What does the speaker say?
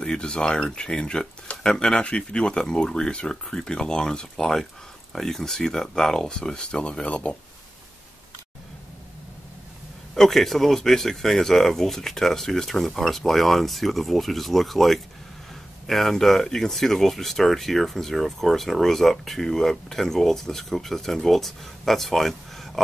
That you desire and change it. And actually, if you do want that mode where you're sort of creeping along in the supply, you can see that that also is still available. Okay, so the most basic thing is a voltage test. You just turn the power supply on and see what the voltages look like. And you can see the voltage start here from 0, of course, and it rose up to 10 volts, and the scope says 10 volts. That's fine.